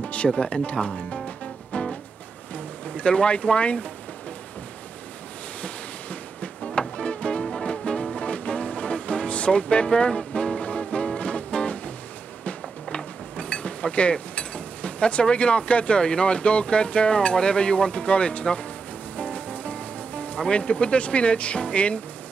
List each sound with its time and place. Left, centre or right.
0.0 s music: left
2.5 s a sound: left
5.6 s a sound: left
7.0 s music: left
12.9 s mechanisms: left
19.1 s music: left